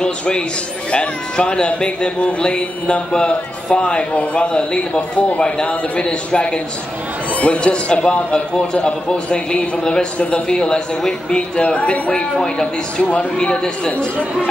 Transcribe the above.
Close race and trying to make their move lane number 5, or rather lane number 4 right now, the British Dragons, with just about a quarter of a post length lead from the rest of the field as they meet the midway point of this 200-meter distance.